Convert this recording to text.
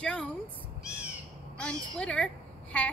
Jones. On Twitter,